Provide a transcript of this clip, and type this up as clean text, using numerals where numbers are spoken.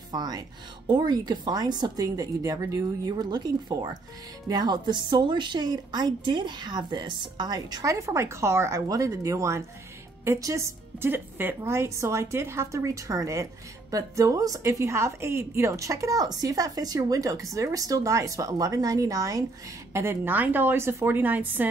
Find. Or you could find something that you never knew you were looking for. Now, the SolarShade, I did have this. I tried it for my car. I wanted a new one. It just didn't fit right, so I did have to return it. But those, if you have a, you know, check it out. See if that fits your window, because they were still nice. But $11.99 and then $9.49.